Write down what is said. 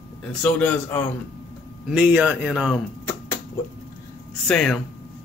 And so does Nia and Sam.